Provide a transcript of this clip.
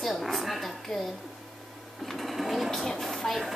Still, it's not that good. I mean, you can't fight.